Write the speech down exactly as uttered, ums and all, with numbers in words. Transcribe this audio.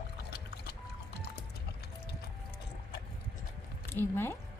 อีกไหม?